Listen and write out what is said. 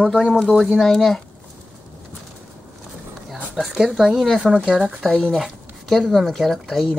事にも動じないね。やっぱスケルトンいいね、そのキャラクターいいね。スケルトンのキャラクターいいね。